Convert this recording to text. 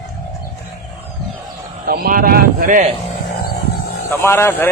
તમારા ઘરે.